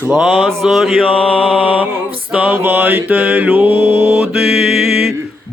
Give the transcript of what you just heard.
Зійшла зоря, вставайте, люди.